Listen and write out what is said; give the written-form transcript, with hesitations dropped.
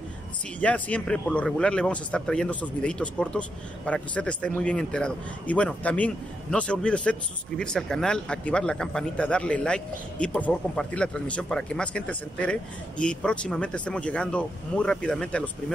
Sí, ya siempre por lo regular le vamos a estar trayendo estos videitos cortos para que usted esté muy bien enterado. Y bueno, también no se olvide usted suscribirse al canal, activar la campanita, darle like y por favor compartir la transmisión para que más gente se entere y próximamente estemos llegando muy rápidamente a los primeros.